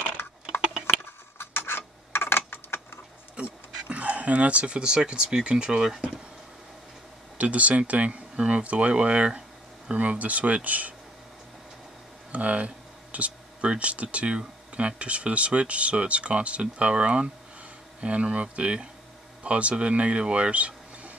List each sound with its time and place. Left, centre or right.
1.4 s a sound: left
3.3 s speech: right
7.3 s speech: right
9.9 s speech: right
12.3 s a sound: right
14.1 s speech: right